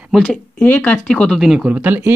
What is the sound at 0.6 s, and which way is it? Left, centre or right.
Speech, left.